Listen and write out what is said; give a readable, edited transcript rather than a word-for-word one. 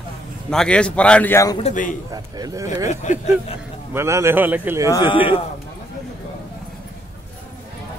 నాకు వేసి పరాయణ చేయాలనుకుంటే వెయ్యి. మన వాళ్ళకి లేదు.